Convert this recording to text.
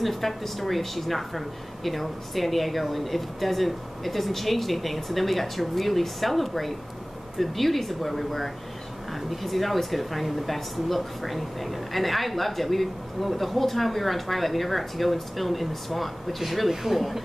Affect the story if she's not from, you know, San Diego, and if it doesn't change anything. And so then we got to really celebrate the beauties of where we were, because he's always good at finding the best look for anything. And I loved it. The whole time we were on Twilight, we never got to go and film in the swamp, which is really cool.